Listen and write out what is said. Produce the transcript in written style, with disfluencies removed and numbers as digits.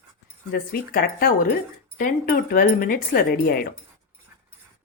இந்த ஸ்வீட் கரெக்டாக ஒரு 10 to 12 மினிட்ஸில் ரெடி ஆகிடும்.